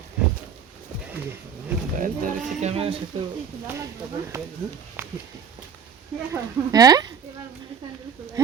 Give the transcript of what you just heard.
হ্যাঁ।